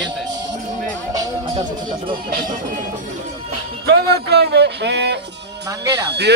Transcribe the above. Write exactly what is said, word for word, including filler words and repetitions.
¿Cómo, cómo? Manguera.